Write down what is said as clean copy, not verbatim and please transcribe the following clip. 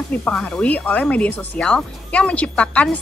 Dipengaruhi oleh media sosial yang menciptakan.